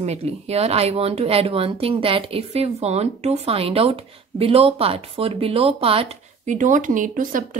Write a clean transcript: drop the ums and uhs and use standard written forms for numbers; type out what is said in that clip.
Here I want to add one thing, that if we want to find out below part, for below part we don't need to subtract.